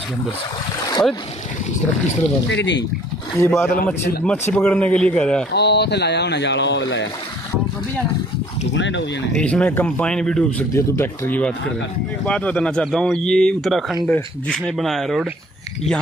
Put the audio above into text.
अंदर से। अरे इस तरफ बात। ये बादल मच्छी पकड़ने के लिए कह रहा है। लाया होना जाला लाया। इसमें कंपाइन भी डूब सकती है, तू ट्रैक्टर की बात कर रहे हैं। एक बात बताना चाहता हूँ, ये उत्तराखंड जिसने बनाया रोड, यहाँ।